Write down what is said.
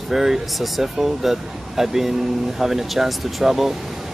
Very successful that I've been having a chance to travel.